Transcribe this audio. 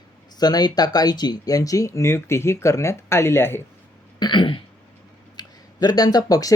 सनाई ताकाईची यांची नियुक्ती ही करण्यात आलेली आहे. जर त्यांचा पक्ष